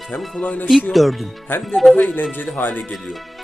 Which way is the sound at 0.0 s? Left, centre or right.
Centre.